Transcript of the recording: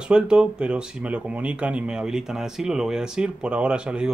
Resuelto, pero si me lo comunican y me habilitan a decirlo, lo voy a decir. Por ahora ya les digo.